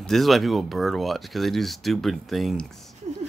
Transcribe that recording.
This is why people birdwatch, because they do stupid things.